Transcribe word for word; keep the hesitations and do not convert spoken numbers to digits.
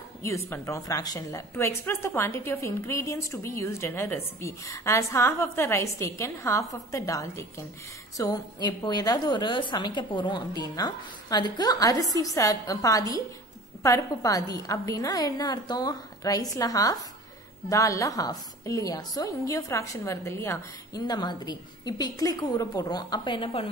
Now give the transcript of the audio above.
Use பண்றோம் ஃப்ராக்ஷன்ல. To express the quantity of ingredients to be used in a recipe, as half of the rice taken, half of the dal taken. So இப்போ ஏதாவது ஒரு சமைக்க போறோம் அப்படின்னா அதுக்கு அரிசி பாதி, பருப்பு பாதி அப்படின்னா என்ன அர்த்தம்? ரைஸ்ல ஹாஃப், தால்ல ஹாஃப் இல்லையா? ஸோ இங்கேயும் ஃப்ராக்ஷன் வருது இல்லையா? இந்த மாதிரி இப்போ இட்லிக்கு ஊற போடுறோம். அப்போ என்ன பண்ணுவோம்?